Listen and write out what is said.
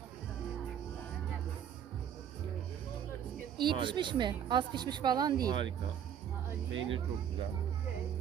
İyi pişmiş mi? Az pişmiş falan değil. Harika. Peynir çok güzel.